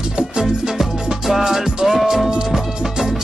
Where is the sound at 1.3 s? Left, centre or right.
Centre.